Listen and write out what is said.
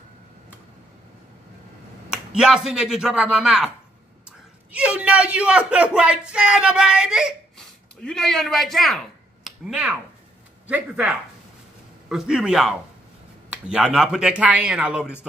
Y'all seen that just drop out of my mouth. You know you on the right channel, baby. You know you're on the right channel. Now, check this out. Excuse me, y'all. Y'all know I put that cayenne all over this stuff.